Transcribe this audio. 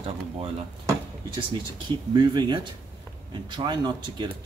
Double boiler. You just need to keep moving it and try not to get it.